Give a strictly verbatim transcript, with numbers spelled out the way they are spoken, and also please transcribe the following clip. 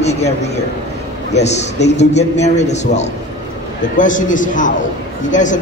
Every year. Yes, they do get married as well. The question is how. You guys have